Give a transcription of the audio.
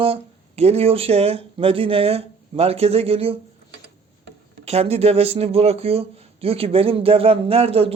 Geliyor şeye, Medine'ye, merkeze geliyor. Kendi devesini bırakıyor. Diyor ki benim devem nerede?